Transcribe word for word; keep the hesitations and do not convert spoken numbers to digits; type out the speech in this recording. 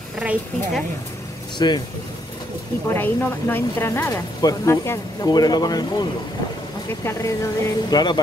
Raicita. Sí. Y por ahí no, no entra nada. Pues por más que haga, lo cúbrelo con el musgo. Aunque esté alrededor del... Claro.